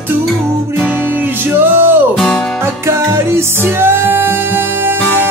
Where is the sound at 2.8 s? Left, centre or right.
Right.